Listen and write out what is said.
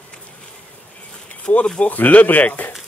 Voor de bocht. Lebrek.